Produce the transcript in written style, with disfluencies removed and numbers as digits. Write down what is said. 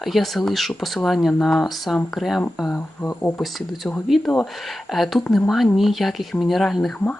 Я залишу посилання на сам крем в описі до цього відео. Тут нема ніяких мінеральних масел.